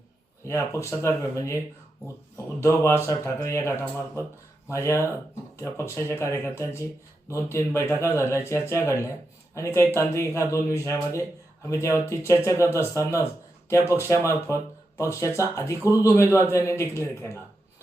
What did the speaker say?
या पक्षातर्फे म्हणजे उद्धव बाळासाहेब ठाकरे या गटामार्फत माझ्या त्या पक्षाच्या कार्यकर्त्यांची 2-3 बैठका झाल्या, चर्चा घडल्या आणि काही तांत्रिक एका दोन विषयामध्ये आम्ही त्यावरती चर्चा करत असतानाच त्या पक्षामार्फत पक्षाचा अधिकृत उमेदवार त्यांनी डिक्लेअर केला.